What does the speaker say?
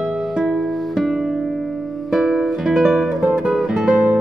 (no speech)